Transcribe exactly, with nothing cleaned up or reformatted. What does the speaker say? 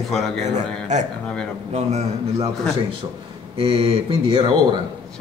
Bufala che non è, eh, è una vera bufala. Non nell'altro senso. E quindi era ora.